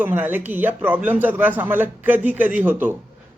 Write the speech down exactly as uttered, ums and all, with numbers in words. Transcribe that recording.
म्हणाले की या प्रॉब्लेमचा त्रास आम्हाला कधी कधी होतो.